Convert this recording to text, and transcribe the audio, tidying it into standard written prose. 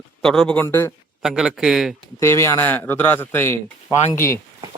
தொடர்பு கொண்டு தங்களுக்கு தேவையான ருத்ராட்சத்தை வாங்கி.